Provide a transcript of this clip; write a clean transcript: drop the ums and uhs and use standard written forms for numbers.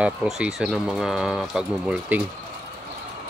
Proseso ng mga pagmumulting.